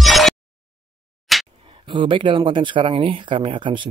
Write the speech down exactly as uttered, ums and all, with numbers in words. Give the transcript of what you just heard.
Baik, dalam konten sekarang ini kami akan